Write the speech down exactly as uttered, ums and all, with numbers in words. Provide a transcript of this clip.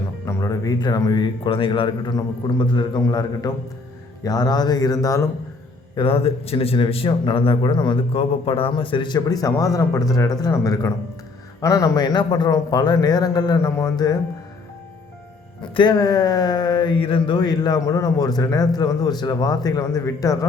நம்மளோட வீட்டில் நம்ம வீ குழந்தைகளாக இருக்கட்டும், நம்ம குடும்பத்தில் இருக்கவங்களா இருக்கட்டும், யாராக இருந்தாலும் ஏதாவது சின்ன சின்ன விஷயம் நடந்தால் கூட நம்ம வந்து கோபப்படாமல் சிரித்தபடி சமாதானப்படுத்துகிற இடத்துல நம்ம இருக்கணும். ஆனால் நம்ம என்ன பண்ணுறோம், பல நேரங்களில் நம்ம வந்து தேவை இருந்தோ இல்லாமலோ நம்ம ஒரு சில நேரத்தில் வந்து ஒரு சில வார்த்தைகளை வந்து விட்டுறோம்.